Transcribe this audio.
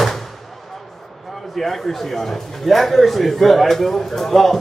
How is the accuracy on it? The accuracy is good. Reliability? Well,